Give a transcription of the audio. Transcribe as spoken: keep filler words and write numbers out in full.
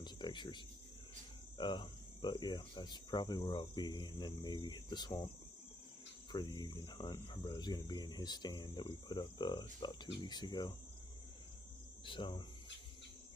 Of pictures. Uh, but yeah, that's probably where I'll be, and then maybe hit the swamp for the evening hunt. My brother's gonna be in his stand that we put up uh, about two weeks ago. So.